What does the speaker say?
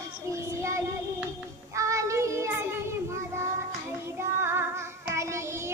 Ali Ali Ali Mada Haidar Ali.